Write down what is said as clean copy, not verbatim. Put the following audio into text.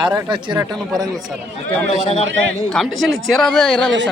ಹಾರಾಟ ಚೀರಾಟನು ಬರಂಗಿಲ್ಲ sir. Competition ಚೇರಾದ ಇರಲ್ಲ ಸರ್.